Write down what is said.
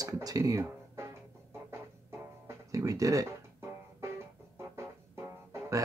Continue. I think we did it.